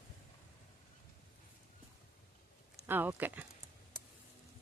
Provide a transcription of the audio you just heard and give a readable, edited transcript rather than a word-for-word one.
ആ, ഓക്കെ.